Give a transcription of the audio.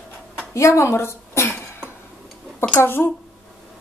Я вам покажу.